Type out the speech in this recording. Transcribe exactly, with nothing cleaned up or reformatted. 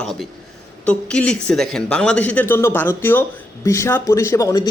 হবে। তো কি লিখছে দেখেন, বাংলাদেশিদের জন্য ভারতীয় ভিসা পরিষেবা অনির্দিষ্ট।